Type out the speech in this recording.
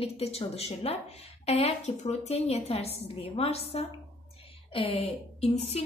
Birlikte çalışırlar. Eğer ki protein yetersizliği varsa insülin